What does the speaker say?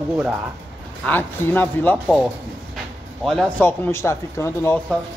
Inaugurar aqui na Vila Portes. Olha só como está ficando nossa